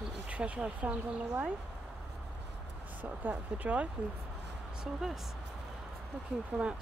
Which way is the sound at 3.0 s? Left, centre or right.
Right.